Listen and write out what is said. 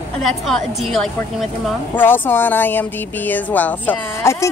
That's all. Do you like working with your mom? We're also on IMDb as well. So I think.